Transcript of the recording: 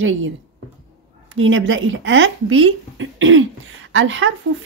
جيد. لنبدأ الآن بالحرف.